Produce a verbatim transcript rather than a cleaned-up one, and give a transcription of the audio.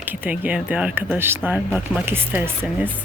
Markete geldi arkadaşlar. Bakmak isterseniz.